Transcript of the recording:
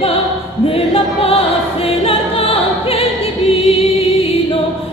De la paz el arcángel divino.